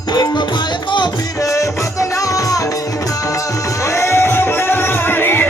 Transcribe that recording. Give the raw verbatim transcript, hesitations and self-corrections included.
एक बायको फिरे मजल्याडी.